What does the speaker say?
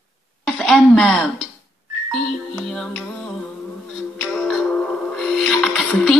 FM mode. Your moves. I got some things.